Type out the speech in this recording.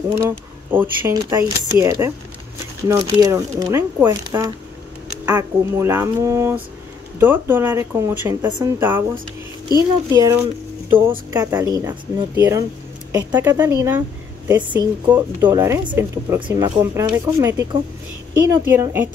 1.87. Nos dieron una encuesta, acumulamos $2 con 80 centavos y nos dieron dos Catalinas. Nos dieron esta Catalina de $5 en tu próxima compra de cosméticos y nos dieron esta.